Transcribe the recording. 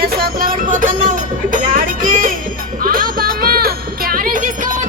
సోకుల పడిపోతున్నావు యాడికి? ఆ బామ్మ, క్యారేజ్.